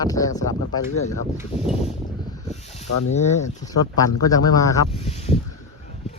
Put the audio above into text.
แรงสลับกันไปเรื่อยๆอยู่ครับ ตอนนี้รถปั่นก็ยังไม่มาครับ